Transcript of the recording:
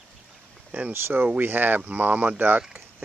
And so we have Mama Duck.